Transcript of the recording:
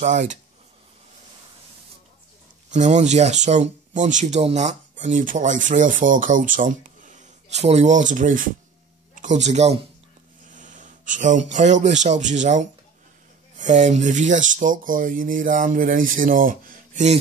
Side. And then once you've done that and you've put like 3 or 4 coats on, it's fully waterproof, good to go. So I hope this helps you out. If you get stuck or you need a hand with anything or you need